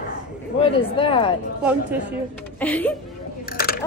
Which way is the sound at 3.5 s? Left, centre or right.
Left.